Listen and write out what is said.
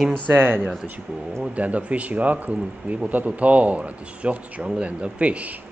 힘센 이란 뜻이고 than the fish가 그 물고기보다도 더라는 뜻이죠. Stronger than the fish.